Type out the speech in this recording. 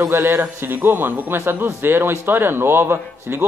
Galera, se ligou, mano? Vou começar do zero, uma história nova, se ligou?